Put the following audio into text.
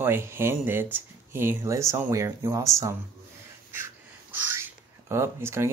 Oh, I hand it. He lives somewhere. You awesome. Oh, he's coming.